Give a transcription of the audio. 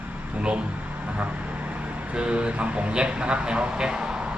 ถุงลมนะครับ คือทำผงเย็บนะครับในห้องแก๊ส